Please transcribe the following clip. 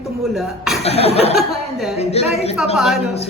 Tumula. Hindi. Kahit Hindi, reflect pa paano. naman yung.